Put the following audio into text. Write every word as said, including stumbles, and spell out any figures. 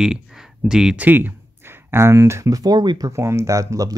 D T. And before we perform that lovely